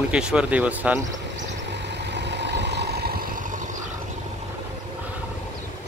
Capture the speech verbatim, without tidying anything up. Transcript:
कुणकेश्वर देवस्थान.